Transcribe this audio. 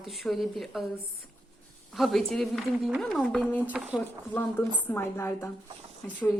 Şöyle bir ağız. Ha, becerebildim bilmiyorum ama benim en çok kullandığım smile'lardan. Yani şöyle.